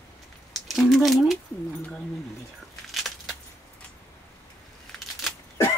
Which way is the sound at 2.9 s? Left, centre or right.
Centre.